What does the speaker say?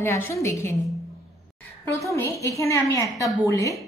আসুন দেখে নিই। প্রথমে এখানে আমি একটা বোলে